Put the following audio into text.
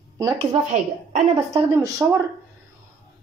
نركز بقى في حاجة، أنا بستخدم الشاور.